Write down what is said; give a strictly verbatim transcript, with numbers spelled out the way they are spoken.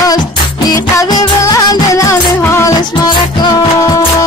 کشت، این قد بلند نمی حالش ما را کشت.